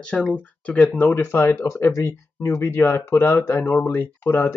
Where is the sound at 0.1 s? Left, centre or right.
Centre.